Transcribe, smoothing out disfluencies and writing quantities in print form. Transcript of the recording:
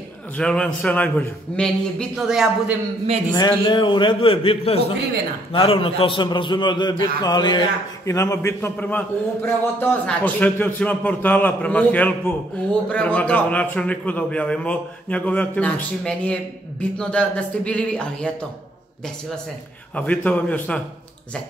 Želim vam sve najbolje. Meni je bitno da ja budem medijski Ne, u redu je, bitno je. Pokrivena. Naravno, to sam razumeo da je bitno, ali je i nama bitno prema upravo to, znači, posetiocima portala, prema Helpu, prema gradonačelniku da objavimo njegove aktivnosti. Znači, meni je bitno da ste bili vi, ali eto, desila se. A Vita vam je šta? Zet.